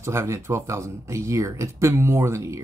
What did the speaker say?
Still haven't hit 12,000 a year. It's been more than a year.